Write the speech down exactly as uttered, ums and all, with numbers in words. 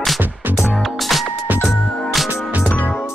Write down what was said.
(no speech)